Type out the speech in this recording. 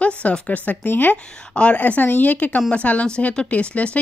सर्व कर सकते हैं। और ऐसा नहीं है कि कम मसालों से है तो टेस्टलेस है।